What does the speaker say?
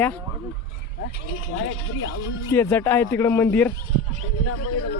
ते जट आहे तिकडं मंदिर.